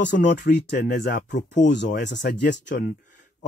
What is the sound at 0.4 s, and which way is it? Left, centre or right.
Speech, left.